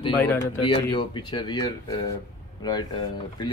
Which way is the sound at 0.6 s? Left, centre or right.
Centre.